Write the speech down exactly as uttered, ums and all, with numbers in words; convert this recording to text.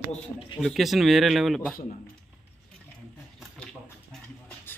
Location వేరే level బా.